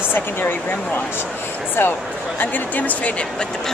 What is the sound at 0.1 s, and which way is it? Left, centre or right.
Speech, left.